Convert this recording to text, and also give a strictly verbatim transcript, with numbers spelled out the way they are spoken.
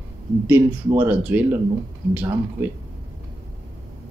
Ny tenin'ny filoha Rajoelina no indramiko hoe.